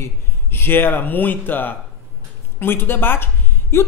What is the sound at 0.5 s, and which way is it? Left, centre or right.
A man's voice, left.